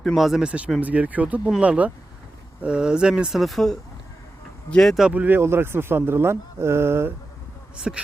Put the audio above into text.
Bir malzeme seçmemiz gerekiyordu. Bunlarla zemin sınıfı GW olarak sınıflandırılan sıkış.